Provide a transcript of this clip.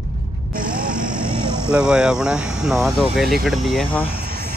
ले भाई, अपने नहा धो के लिकड़ लिए। हाँ।